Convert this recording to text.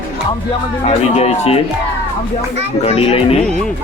આવી જાય છીએ ગાડી લઈને.